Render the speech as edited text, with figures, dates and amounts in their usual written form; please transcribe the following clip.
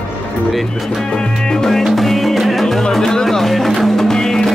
في ولاية بسكرة.